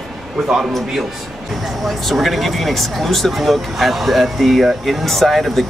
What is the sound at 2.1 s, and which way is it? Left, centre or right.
Speech, centre.